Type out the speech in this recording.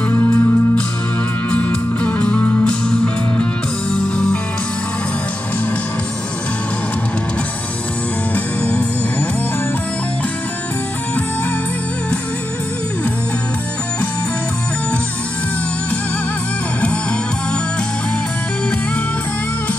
(no speech)